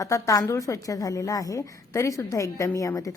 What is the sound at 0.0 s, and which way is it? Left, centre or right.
A woman's voice, left.